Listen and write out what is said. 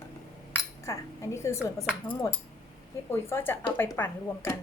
ค่ะ อันนี้คือส่วนผสมทั้งหมด พี่ปุ๋ยก็จะเอาไปปั่นรวมกัน